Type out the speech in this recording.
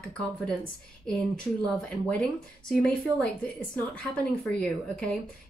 Of confidence in true love and wedding. So you may feel like it's not happening for you, okay?